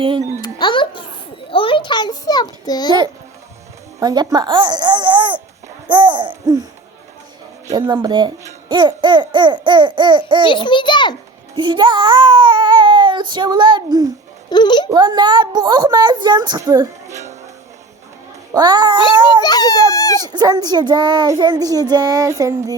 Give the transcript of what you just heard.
Ama oyun kendisi yaptı. Lan yapma. Gel lan buraya. Düşmeyeceğim. Düşeceğim. Düşeceğim ulan. Lan ne? Bu ok can çıktı. Aa, düşeceğim. Sen düşeceksin. Sen düşeceksin. Sen.